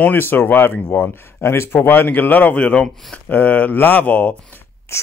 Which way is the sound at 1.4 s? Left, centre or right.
Left.